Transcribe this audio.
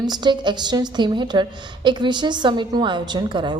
BIMSTEC exchange theme હેઠળ એક વિશેષ સમિટનું આયોજન કરાયું.